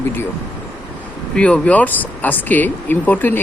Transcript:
Video. প্রিয় viewers, আজকে important.